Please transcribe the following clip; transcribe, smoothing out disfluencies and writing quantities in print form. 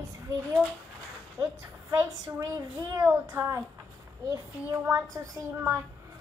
Video, it's face reveal time. If you want to see my